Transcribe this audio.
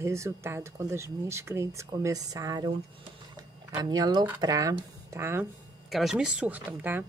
Resultado, quando as minhas clientes começaram a me aloprar, tá? Que elas me surtam, tá?